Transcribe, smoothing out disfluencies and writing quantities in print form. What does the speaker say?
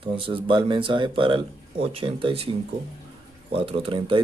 Entonces va el mensaje para el 85 432.